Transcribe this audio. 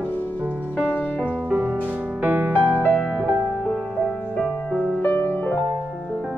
(no speech)